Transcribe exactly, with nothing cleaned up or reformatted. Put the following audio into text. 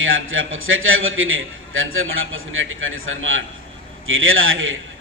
आमच्या पक्षाच्या वतीने त्यांचं मनापासून या ठिकाणी सन्मान केलेला आहे.